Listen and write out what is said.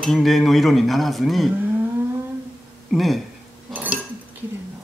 金泥の色にならずにね。綺麗な。